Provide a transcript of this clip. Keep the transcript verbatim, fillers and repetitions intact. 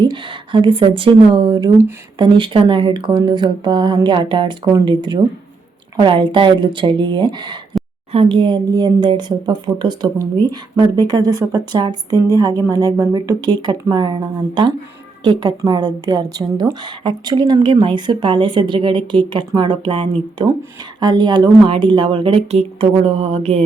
ಹಾಗೆ ಸಚಿನ್ ಅವರು ತನಿಷ್ಕಾನ ಹಿಡ್ಕೊಂಡು ಸ್ವಲ್ಪ ಹಾಗೆ ಆಟ ಆಡಿಸ್ಕೊಂಡಿದ್ರು. ಅವಳು ಅಳ್ತಾ ಇದ್ಲು ಚಳಿಗೆ. ಹಾಗೆ ಅಲ್ಲಿ ಒಂದೆರಡು ಸ್ವಲ್ಪ ಫೋಟೋಸ್ ತೊಗೊಂಡ್ವಿ. ಬರಬೇಕಾದ್ರೆ ಸ್ವಲ್ಪ ಚಾಟ್ಸ್ ತಿಂದು, ಹಾಗೆ ಮನೆಗೆ ಬಂದುಬಿಟ್ಟು ಕೇಕ್ ಕಟ್ ಮಾಡೋಣ ಅಂತ ಕೇಕ್ ಕಟ್ ಮಾಡಿದ್ವಿ ಅರ್ಜುನ್ದು. ಆ್ಯಕ್ಚುಲಿ ನಮಗೆ ಮೈಸೂರು ಪ್ಯಾಲೇಸ್ ಎದುರುಗಡೆ ಕೇಕ್ ಕಟ್ ಮಾಡೋ ಪ್ಲ್ಯಾನ್ ಇತ್ತು. ಅಲ್ಲಿ ಅಲೋ ಮಾಡಿಲ್ಲ ಒಳಗಡೆ ಕೇಕ್ ತೊಗೊಳ್ಳೋ ಹಾಗೆ.